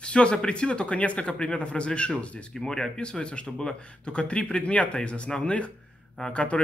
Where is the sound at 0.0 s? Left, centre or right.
Left.